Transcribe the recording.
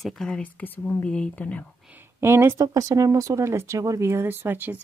Cada vez que subo un videito nuevo. En esta ocasión, hermosura, les traigo el video de swatches.